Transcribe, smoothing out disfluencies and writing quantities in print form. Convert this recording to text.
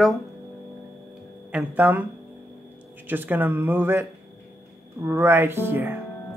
And thumb, you're just gonna move it right here.